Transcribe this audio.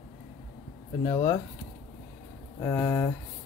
Vanilla.